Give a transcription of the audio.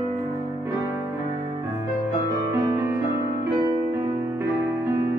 (no speech)